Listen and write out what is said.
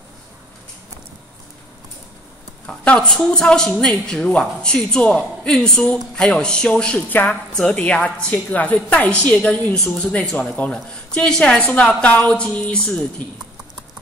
好，到粗糙型内质网去做运输，还有修饰加折叠啊、切割啊，所以代谢跟运输是内质网的功能。接下来送到高基氏体。